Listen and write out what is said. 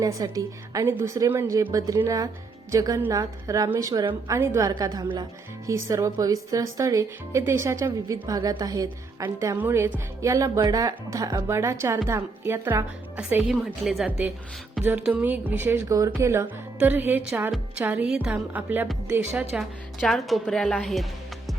साठी आणि दुसरे म्हणजे बद्रीनाथ, जगन्नाथ, रामेश्वरम आणि द्वारकाधामला. ही सर्व पवित्र स्थळे हे देशाच्या विविध भागात आहेत आणि त्यामुळेच याला बडा चारधाम यात्रा असेही म्हटले जाते. जर तुम्ही विशेष गौर केलं तर हे चारही धाम आपल्या देशाच्या चार कोपऱ्याला आहेत.